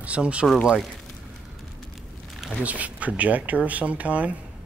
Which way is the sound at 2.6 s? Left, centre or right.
Right.